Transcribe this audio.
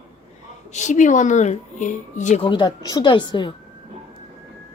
12만원을 이제 거기다 추가했어요.